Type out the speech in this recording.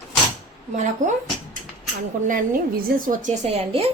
మనకు అనుకున్న విజిల్స్ వచ్చేసాయండి.